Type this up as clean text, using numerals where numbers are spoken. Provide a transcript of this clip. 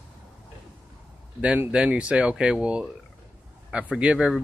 Then you say, okay, well, I forgive everybody.